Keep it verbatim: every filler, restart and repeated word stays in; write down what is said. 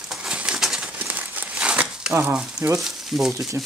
Ага, и вот болтики.